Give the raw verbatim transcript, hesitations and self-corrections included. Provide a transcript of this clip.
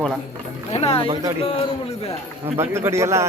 போகலாம். பக்த கொடி பக்த கொடியெல்லாம்.